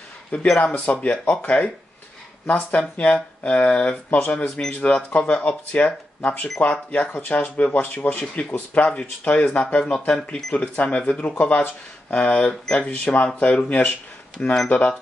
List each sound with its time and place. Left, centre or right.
0.3 s speech: left
2.4 s speech: left
2.8 s speech: left
9.2 s speech: left